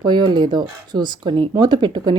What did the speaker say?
పోయో లేదో చూసుకొని మూత పెట్టుకుని.